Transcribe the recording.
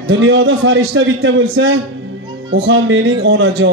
Dunyoda farishta bitta bo'lsa, u ham mening onajon.